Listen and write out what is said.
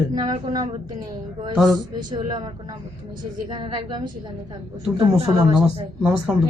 না, আমার কোনো আপত্তি নেই। বয়স বেশি হলেও আমার কোনো আপত্তি নেই। সে যেখানে রাখবে আমি সেখানে থাকবো। তুমি তো মুসলমান, নামাজ কালাম তো।